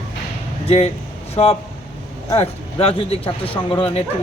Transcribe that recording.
যে সব রাজনৈতিক ছাত্র সংগঠনের নেতৃত্ব।